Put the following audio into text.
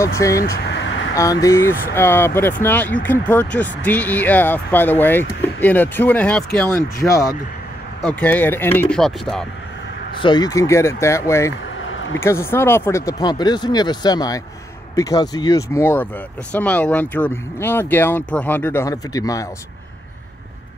Change on these, but if not, you can purchase DEF, by the way, in a 2.5 gallon jug, okay, at any truck stop. So you can get it that way because it's not offered at the pump. It isn't you have a semi because you use more of it. A semi will run through a gallon per 100 to 150 miles.